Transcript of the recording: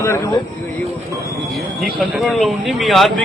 మీ కంట్రోల్లో ఉండి మీ ఆర్బీ.